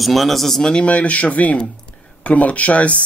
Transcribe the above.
זמן, אז הזמנים האלה שווים. כלומר 19.